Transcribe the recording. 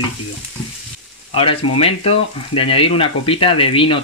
Líquido. Ahora es momento de añadir una copita de vino.